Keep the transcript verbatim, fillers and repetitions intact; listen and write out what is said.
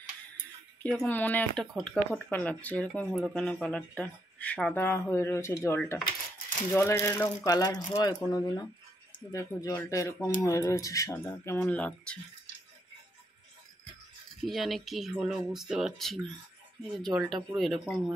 কীরকম মনে একটা খটকা খটকা লাগছে, এরকম হলো কেন কালারটা? সাদা হয়ে রয়েছে জলটা। জলের এরকম কালার হয় কোনোদিনও? দেখো জলটা এরকম হয়ে রয়েছে সাদা, কেমন লাগছে কি জানি কি হলো বুঝতে পারছি না। এই যে জলটা পুরো এরকম হয়ে।